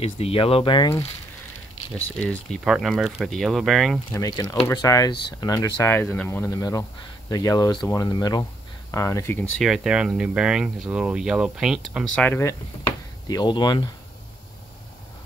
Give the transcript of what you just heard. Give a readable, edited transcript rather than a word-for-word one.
Is the yellow bearing. This is the part number for the yellow bearing. They make an oversize, an undersize, and then one in the middle. The yellow is the one in the middle. And if you can see right there on the new bearing, there's a little yellow paint on the side of it. The old one.